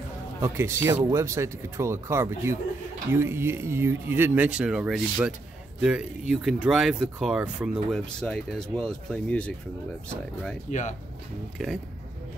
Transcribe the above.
Okay, so you have a website to control a car, but you didn't mention it already, but there you can drive the car from the website as well as play music from the website, right? Yeah. Okay.